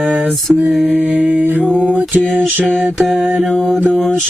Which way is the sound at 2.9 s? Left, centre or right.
Centre.